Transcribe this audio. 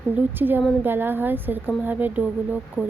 লুচি যেমন বেলা হয় সেরকমভাবে ডোগুলো করে।